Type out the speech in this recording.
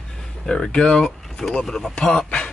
There we go. Feel a little bit of a pop.